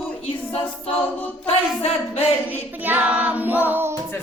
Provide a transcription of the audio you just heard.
Із-за столу та й за двері прямо. Це.